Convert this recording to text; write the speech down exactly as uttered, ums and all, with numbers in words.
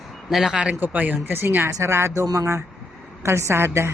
Nalakarin ko pa yon kasi nga sarado mga kalsada.